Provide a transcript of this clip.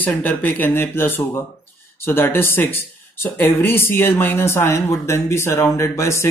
Centre पे एक Na plus होगा, so that is 6. So every Cl minus ion would then be surrounded by 6.